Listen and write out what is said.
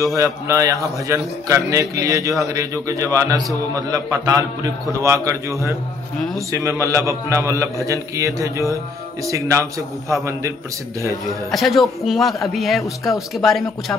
जो है अपना यहाँ भजन करने के लिए जो अंग्रेजों के जमाना से वो मतलब पातालपुरी खुदवा कर जो है उसी में मतलब अपना मतलब भजन किए थे जो है, इसी नाम से गुफा मंदिर प्रसिद्ध है जो है। अच्छा, जो कुआं अभी है उसका उसके बारे में कुछ आप